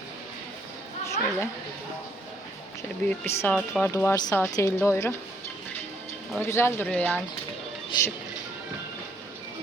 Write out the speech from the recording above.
Şöyle. Şöyle büyük bir saat var. Duvar saati 50 euro. Ama güzel duruyor yani. Şık.